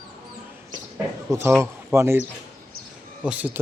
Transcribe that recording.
কোথাও পানির অস্তিত্ব।